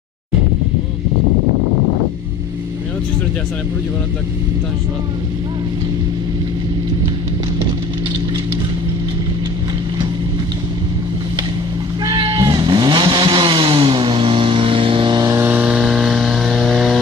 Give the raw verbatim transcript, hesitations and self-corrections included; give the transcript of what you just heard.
Jenom tři čtvrtě, já se nebudu dívat na tak ta žvatnu.